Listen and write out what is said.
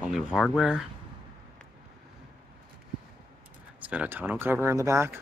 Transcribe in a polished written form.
All new hardware. It's got a tonneau cover in the back.